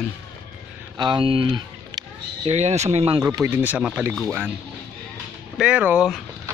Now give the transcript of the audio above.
Ang area na sa may mangrove pwede na sa mapaliguan. Pero